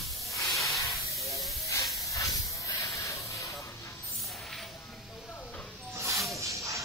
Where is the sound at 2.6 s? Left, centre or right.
Left.